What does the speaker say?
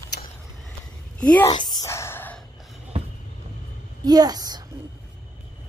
Yes! Yes!